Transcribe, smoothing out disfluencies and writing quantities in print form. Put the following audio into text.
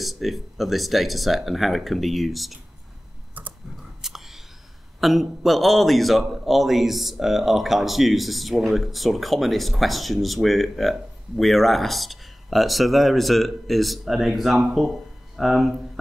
of this data set and how it can be used. And, well, are these archives used? This is one of the sort of commonest questions we're asked. So there is an example. And